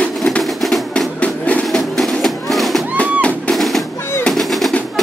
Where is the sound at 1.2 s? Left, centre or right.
Left.